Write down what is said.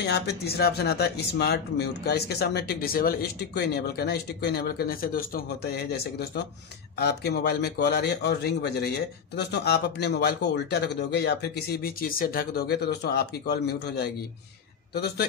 यहाँ पे तीसरा ऑप्शन आता है स्मार्ट म्यूट का। इसके सामने टिक डिसेबल, इस टिक को इनेबल करना है। इस टिक को इनेबल करने से दोस्तों होता यह है, जैसे कि दोस्तों आपके मोबाइल में कॉल आ रही है और रिंग बज रही है, तो दोस्तों आप अपने मोबाइल को उल्टा रख दोगे या फिर किसी भी चीज़ से ढक दोगे तो दोस्तों आपकी कॉल म्यूट हो जाएगी। तो दोस्तों।